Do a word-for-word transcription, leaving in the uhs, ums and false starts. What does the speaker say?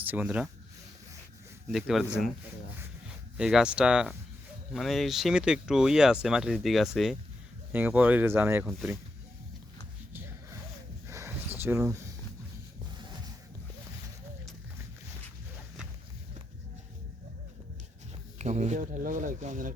বন্ধুরা, দেখতে পারতেছেন এই গাছটা মানে সীমিত একটু ইয়ে আছে, মাটির দিকে আছে, ভেঙে পড়ে জানে এখন তুই। চলুন কেমন।